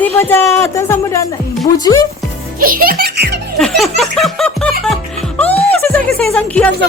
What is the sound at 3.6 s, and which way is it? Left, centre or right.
Music, centre.